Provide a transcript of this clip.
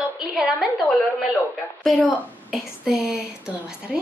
Ligeramente volverme loca. Pero, todo va a estar bien.